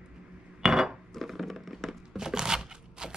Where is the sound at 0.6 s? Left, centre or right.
Centre.